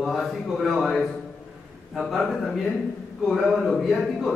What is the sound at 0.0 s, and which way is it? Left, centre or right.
A man's voice, centre.